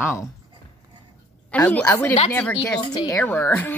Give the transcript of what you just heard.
I would have never guessed error.